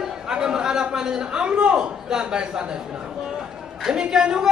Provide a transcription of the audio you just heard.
Akan berhadapan dengan UMNO dan Barisan Nasional. Demikian juga.